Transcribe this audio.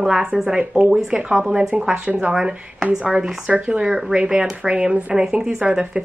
Sunglasses that I always get compliments and questions on. These are the circular Ray-Ban frames, and I think these are the